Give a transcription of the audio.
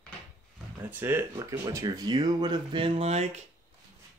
That's it. Look at what your view would have been like.